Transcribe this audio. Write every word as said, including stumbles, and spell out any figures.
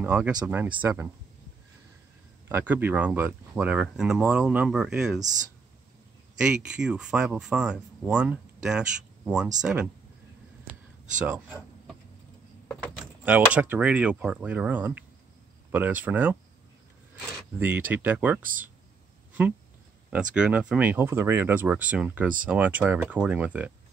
In August of ninety-seven. I could be wrong, but whatever. And the model number is A Q five oh five one dash one seven. So I will check the radio part later on, but as for now, the tape deck works. Hmm. That's good enough for me. Hopefully the radio does work soon, 'cause I wanna try a recording with it.